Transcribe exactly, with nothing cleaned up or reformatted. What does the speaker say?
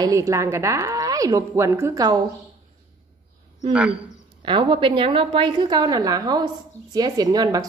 เลขล่างก็ได้ รบกวนคือเก่า อืม เอาบ่เป็นหยังเนาะปล่อยคือเก่านั่นล่ะเฮาเสียเสียนย้อนบัก